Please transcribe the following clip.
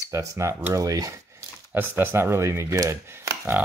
That's not really, that's not really any good.